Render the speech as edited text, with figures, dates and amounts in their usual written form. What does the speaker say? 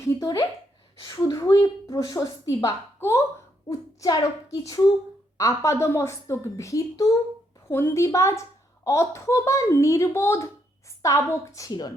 ভিতরে শুধুই প্রশস্তি বাক্য, উচ্চারক কিছু আপাদমস্তক ভীতু, ফন্দিবাজ অথবা নির্বোধ স্তাবক ছিল না।